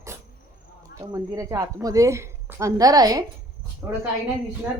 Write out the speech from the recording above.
तर मंदिराच्या आतमध्ये अंधार आहे, एवढं काही नाही दिसणार.